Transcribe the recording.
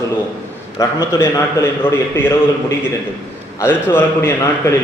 சொல்லுவோம். ரஹ்மத்துடைய நாட்கள் என்றோடு 8 இரவுகள் முடிகிறது. அடுத்து வரக்கூடிய நாட்களில்.